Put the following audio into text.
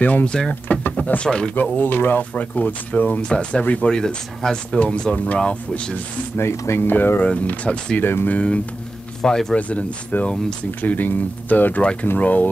Films there? That's right, we've got all the Ralph Records films. That's everybody that has films on Ralph, which is Snakefinger and Tuxedo Moon. 5 Residents films, including Third Reich and Roll.